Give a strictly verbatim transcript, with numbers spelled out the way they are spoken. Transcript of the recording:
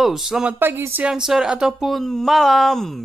Selamat pagi, siang, sore, ataupun malam.